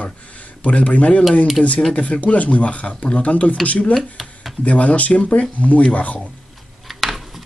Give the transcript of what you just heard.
Por el primario la intensidad que circula es muy baja, por lo tanto el fusible de valor siempre muy bajo.